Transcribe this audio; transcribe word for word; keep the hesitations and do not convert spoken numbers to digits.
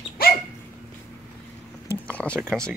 Classic.